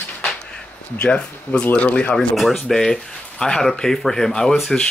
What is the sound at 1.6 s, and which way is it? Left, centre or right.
Speech, left.